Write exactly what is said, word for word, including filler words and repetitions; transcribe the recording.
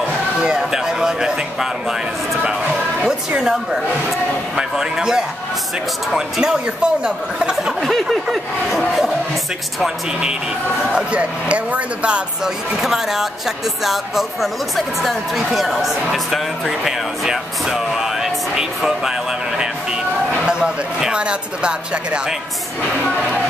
Definitely. Yeah, I love it. I think bottom line is it's about hope. What's your number? My voting number? Yeah. six twenty. No, your phone number. six twenty eighty. Okay, and we're in the Bob, so you can come on out, check this out, vote for him. It looks like it's done in three panels. It's done in three panels, yep. So uh, it's eight foot by eleven and a half feet. I love it. Yeah. Come on out to the Bob, check it out. Thanks.